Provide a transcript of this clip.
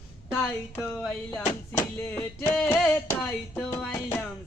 তাই তো আইলাম সিলেটে, তাই তো আইলাম।